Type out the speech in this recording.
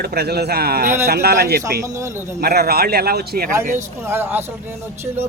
ప్రజల సందాలని చెప్పి. సంబంధమే లేదండి. మరి ఆ రాళ్ళు ఎలా వచ్చినాయి అక్కడికి? వాళ్ళు వేసుకుని అసలు నేను వచ్చేలో.